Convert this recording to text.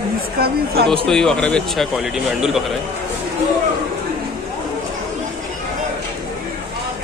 इसका भी। तो दोस्तों ये बकरा भी अच्छा है क्वालिटी में, अंडुल बकरा है।